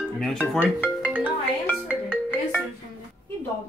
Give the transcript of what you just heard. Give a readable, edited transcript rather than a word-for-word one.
Let me answer for you? No, I answered it. Answer for me. I dobro.